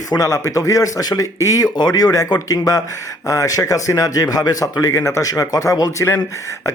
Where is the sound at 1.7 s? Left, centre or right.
Left.